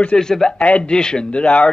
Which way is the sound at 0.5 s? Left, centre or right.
Left.